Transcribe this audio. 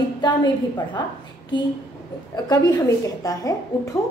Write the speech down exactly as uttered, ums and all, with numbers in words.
कविता में भी पढ़ा कि कवि हमें कहता है, उठो।